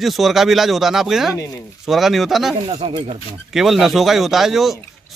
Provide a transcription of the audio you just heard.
जी sugar का भी इलाज होता है ना आपके यहाँ? नहीं। शुगर का नहीं होता ना? नसों का ही करते हैं, केवल नसों का ही होता है। जो।